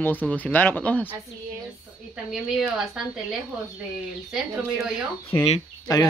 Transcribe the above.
Solucionar, Patojas. Así es. Y también vive bastante lejos del centro, miro yo. Sí.